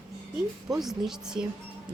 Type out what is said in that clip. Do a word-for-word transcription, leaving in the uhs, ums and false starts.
І по знижці.